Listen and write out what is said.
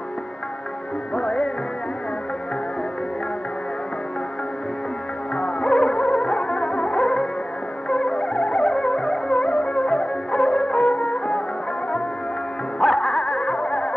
(no speech)